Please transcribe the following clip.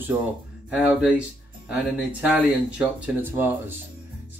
Or Aldi's, and an Italian chopped tin of tomatoes.